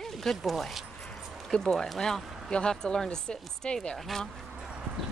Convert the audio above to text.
Good boy. Good boy. Well, you'll have to learn to sit and stay there, huh?